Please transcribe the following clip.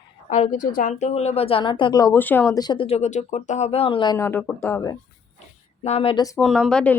আরও কিছু জানতে হলে বা জানার থাকলে অবশ্যই আমাদের সাথে যোগাযোগ করতে হবে, অনলাইন অর্ডার করতে হবে। নাম, address, phone number.